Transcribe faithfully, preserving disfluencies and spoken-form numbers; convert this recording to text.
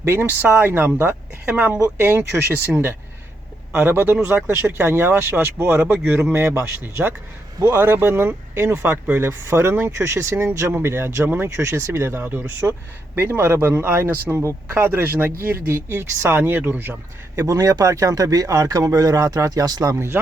Benim sağ aynamda hemen bu en köşesinde arabadan uzaklaşırken yavaş yavaş bu araba görünmeye başlayacak. Bu arabanın en ufak böyle farının köşesinin camı bile, yani camının köşesi bile daha doğrusu, benim arabanın aynasının bu kadrajına girdiği ilk saniye duracağım. Ve bunu yaparken tabii arkamı böyle rahat rahat yaslanmayacağım.